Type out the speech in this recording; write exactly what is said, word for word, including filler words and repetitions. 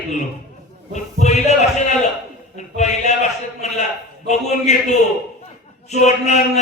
ऐकलं. पण पहिलं भाषण आलं आणि पहिल्या भाषणात म्हणला, बघून घेतो, सोडणार नाही.